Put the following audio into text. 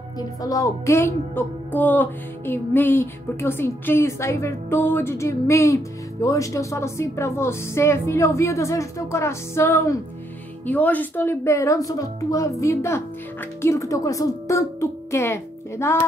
E ele falou: alguém tocou em mim, porque eu senti sair virtude de mim. E hoje Deus fala assim para você: filho, eu vi o desejo do teu coração. E hoje estou liberando sobre a tua vida aquilo que o teu coração tanto quer.